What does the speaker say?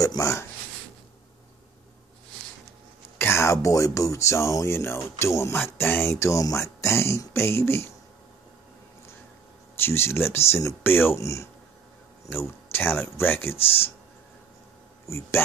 With my cowboy boots on, you know, doing my thing, baby. Juicy Lips in the building. No Talent Records. We back.